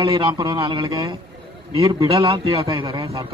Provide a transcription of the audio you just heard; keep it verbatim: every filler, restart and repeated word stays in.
ರಾಂಪುರ ನಾಲೆಗಳಿಗೆ ನೀರು ಬಿಡಲ್ಲ ಅಂತ ಹೇಳ್ತಾ ಇದ್ದಾರೆ ಸರ್ಕಾರ.